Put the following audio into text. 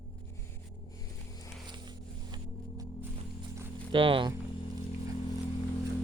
ก็